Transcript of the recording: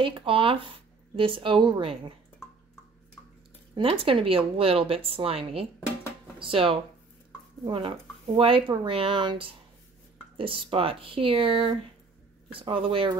Take off this O-ring. And that's going to be a little bit slimy. So you want to wipe around this spot here, just all the way around.